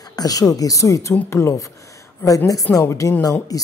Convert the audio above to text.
Aso-oke so it won't pull off. Right, next now we're doing now is